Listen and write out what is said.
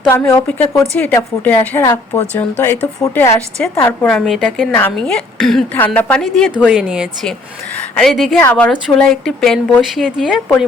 তো আমি অপেক্ষা করছি এটা ফুটে আসার আগ পর্যন্ত। এই তো ফুটে আসছে। তারপর আমি এটাকে নামিয়ে ঠান্ডা পানি দিয়ে ধুয়ে নিয়েছি। আর এদিকে আবারও চুলায় একটি প্যান বসিয়ে দিয়ে।